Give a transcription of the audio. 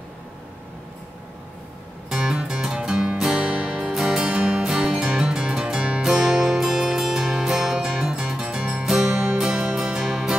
(no speech)